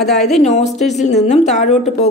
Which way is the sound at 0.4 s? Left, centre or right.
Left.